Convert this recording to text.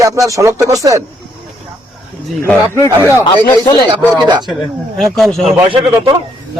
আপনার শনাক্ত করছেন? আপনার ছেলে? আপনার কিনা? বয়স হবে কত?